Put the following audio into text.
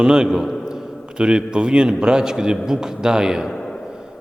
Który powinien brać, gdy Bóg daje.